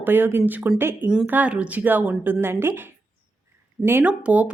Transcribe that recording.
ఉపయోగించుకుంటే ఇంకా రుచిగా ఉంటుందండి. నేను పోపు.